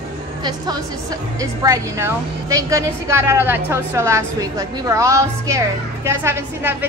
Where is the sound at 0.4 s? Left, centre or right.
Centre.